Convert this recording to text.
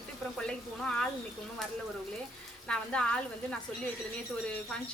அப்புறம் கொல்லைக்கு போகணும். ஆள் இன்னைக்கு ஒன்றும் வரல உறவுகளே. நான் வந்து ஆள் வந்து நான் சொல்லி வைக்கல. நேற்று ஒரு ஃபங்க்ஷன்.